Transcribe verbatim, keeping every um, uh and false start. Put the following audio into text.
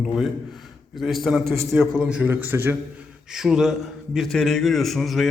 Dolayı. Biz de istenen testi yapalım şöyle kısaca. Şurada bir T L'yi görüyorsunuz ve